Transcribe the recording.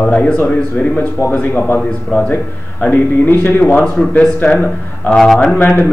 Our ISRO is very much focusing upon this project, and it initially wants to test an unmanned